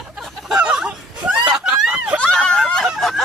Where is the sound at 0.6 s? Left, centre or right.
Centre.